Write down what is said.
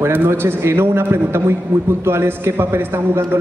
Buenas noches. No, una pregunta muy, muy puntual es ¿qué papel están jugando